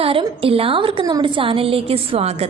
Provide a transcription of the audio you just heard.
നമസ്കാരം, എല്ലാവർക്കും നമ്മുടെ ചാനലിലേക്ക് സ്വാഗതം.